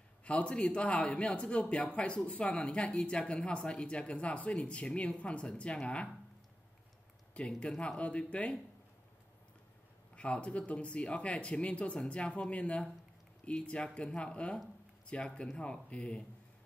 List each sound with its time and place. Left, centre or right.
0.2 s speech: left
7.3 s speech: centre
10.1 s speech: centre